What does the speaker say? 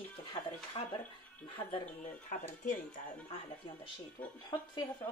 كي نحضر الكعابر، نحضر الكعابر نتاعي نتاع معاه la viande hachée، نحط فيها في.